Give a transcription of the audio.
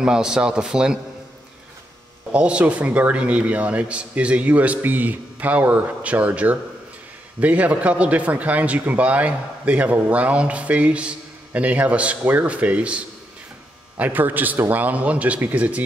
Miles south of Flint. Also from Guardian Avionics is a USB power charger. They have a couple different kinds you can buy. They have a round face and they have a square face. I purchased the round one just because it's